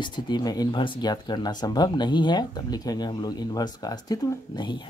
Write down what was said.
स्थिति में इन्वर्स ज्ञात करना संभव नहीं है, तब लिखेंगे हम लोग इन्वर्स का अस्तित्व नहीं है।